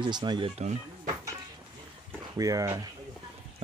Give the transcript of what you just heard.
This is not yet done. We are.